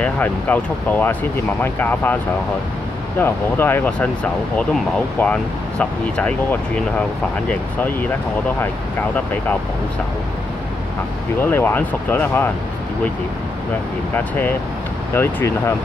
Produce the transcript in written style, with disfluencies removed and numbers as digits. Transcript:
係唔夠速度啊，先至慢慢加翻上去。因為我都係一個新手，我都唔係好慣12仔嗰個轉向反應，所以咧我都係校得比較保守。嚇，如果你玩熟咗咧，可能會略嫌架車有啲轉向。